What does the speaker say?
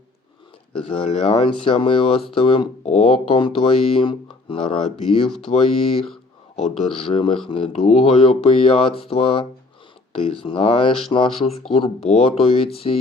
Зглянься милостивим оком Твоїм на рабів Твоїх, одержимих недугою пияцтва. Ти знаєш нашу скорботу від.